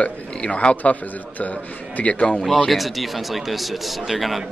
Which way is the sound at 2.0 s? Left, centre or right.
Left.